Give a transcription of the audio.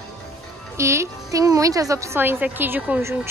E tem muitas opções aqui de conjuntinho.